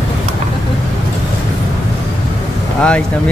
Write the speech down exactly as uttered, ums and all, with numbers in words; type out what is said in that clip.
Ay, también.